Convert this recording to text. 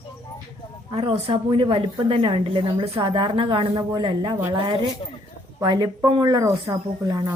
ആ റോസാപ്പൂവിന്റെ വലിപ്പം തന്നെ കണ്ടില്ലേ, നമ്മൾ സാധാരണ കാണുന്ന പോലല്ല, വളരെ വലിപ്പമുള്ള റോസാപ്പൂക്കളാണ്.